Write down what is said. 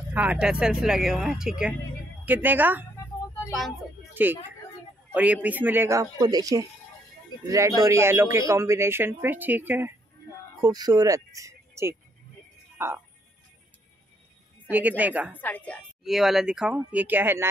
हाँ, टसल्स लगे हुए हैं, ठीक है। कितने का? 500। ठीक। और ये पीस मिलेगा आपको, देखिए रेड और येलो के कॉम्बिनेशन पे, ठीक है, खूबसूरत, ठीक। हाँ, ये कितने का? 450। ये वाला दिखाओ, ये क्या है?